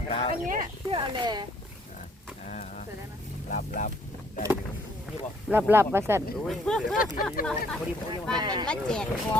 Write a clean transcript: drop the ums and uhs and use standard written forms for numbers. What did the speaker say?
อันเนี้ยเสื้ออะไร รับได้อยู่ รับว่าซั่น อุ้ยเดี๋ยวพอดีอยู่ ว่ามันมาแจกของ